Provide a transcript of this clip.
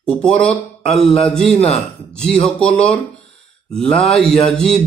ওপৰত আল্লাজিনা যিসকলৰ, লা।